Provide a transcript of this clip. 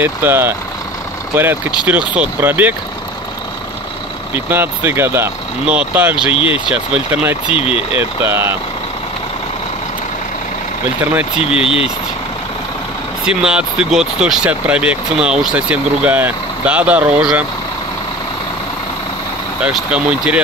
Это порядка 400 пробег, 15 года. Но также есть сейчас в альтернативе, есть 17 год, 160 пробег, цена уж совсем другая. Да, дороже. Так что, кому интересно.